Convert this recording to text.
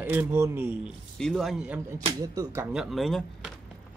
Êm hơn thì tí nữa anh chị sẽ tự cảm nhận đấy nhá.